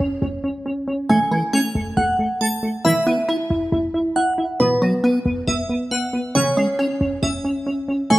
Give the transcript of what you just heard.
(no speech)